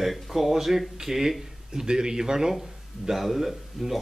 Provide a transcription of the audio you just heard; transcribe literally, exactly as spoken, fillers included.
Cose che derivano dal nostro.